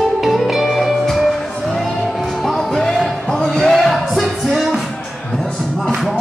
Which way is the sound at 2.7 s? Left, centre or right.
Centre.